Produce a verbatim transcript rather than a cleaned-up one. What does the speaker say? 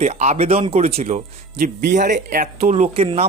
আবেদন করেছিল যে বিহারে এত লোকের নাম।